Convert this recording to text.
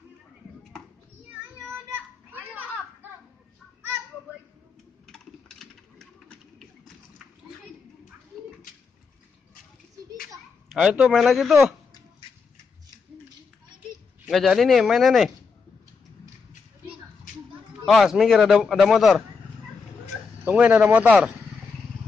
Ayo tuh main lagi tuh. Nggak jadi nih mainnya nih. Awas, minggir, ada motor. Tungguin, ada motor.